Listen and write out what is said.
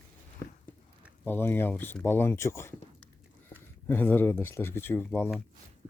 Balon yavrusu, baloncuk. Evet arkadaşlar, küçük bir balon.